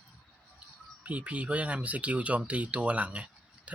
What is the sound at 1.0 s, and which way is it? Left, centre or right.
Speech, right.